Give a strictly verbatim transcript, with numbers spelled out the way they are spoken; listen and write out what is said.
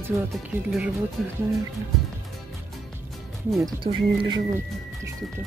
Дела такие для животных, наверное. Нет, это тоже не для животных. Это что-то.